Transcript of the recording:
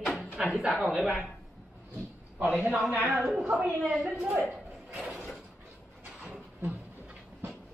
อ่ะที่สากล่องเลยไป กล่องเล็กให้น้องนะ เข้าไปยังไงมืด